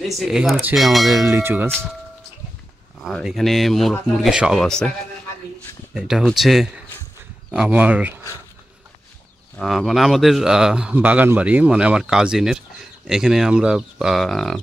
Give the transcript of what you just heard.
এই হচ্ছে আমাদের লিচু গাছ, আর এখানে মোরগ মুরগি সব আছে। এটা হচ্ছে আমার মানে আমাদের বাগান বাড়ি, মানে আমার কাজিনের। এখানে আমরা।